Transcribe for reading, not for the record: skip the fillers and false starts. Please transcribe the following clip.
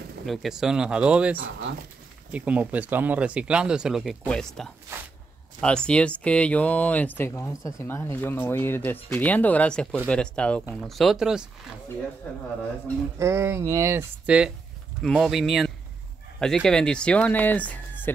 Lo que son los adobes. Ajá. Y como pues vamos reciclando, eso es lo que cuesta. Así es que yo, con estas imágenes yo me voy a ir despidiendo. Gracias por haber estado con nosotros. Así es, se los agradezco mucho. En este movimiento. Así que bendiciones.